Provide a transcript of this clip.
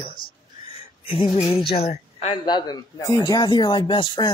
They think we hate each other. I love him. No, Me and Kathy are like best friends.